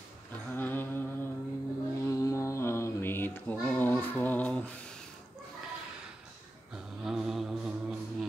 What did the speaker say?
Nam mô A Di Đà Phật.